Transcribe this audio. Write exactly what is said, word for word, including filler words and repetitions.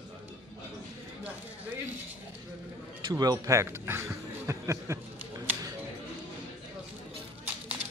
Too well packed.